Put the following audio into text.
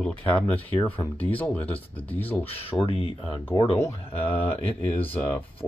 Little cabinet here from Diezel. It is the Diezel Shorty Gordo. It is